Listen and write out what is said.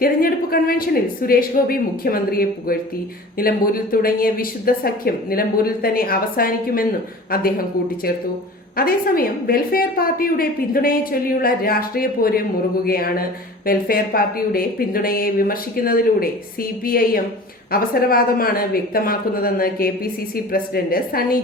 തിരഞ്ഞെടുപ്പ് കൺവെൻഷനിൽ സുരേഷ് ഗോപി മുഖ്യമന്ത്രിയെ പുകഴ്ത്തി. നിലമ്പൂരിൽ തുടങ്ങിയ വിശുദ്ധ സഖ്യം നിലമ്പൂരിൽ തന്നെ അവസാനിക്കുമെന്നും അദ്ദേഹം കൂട്ടിച്ചേർത്തു. അതേസമയം വെൽഫെയർ പാർട്ടിയുടെ പിന്തുണയെ ചൊല്ലിയുള്ള രാഷ്ട്രീയ പോര് മുറുകുകയാണ്. വെൽഫെയർ പാർട്ടിയുടെ പിന്തുണയെ വിമർശിക്കുന്നതിലൂടെ CPIM അവസരവാദമാണ് വ്യക്തമാക്കുന്നതെന്ന് KPCC president Sunny.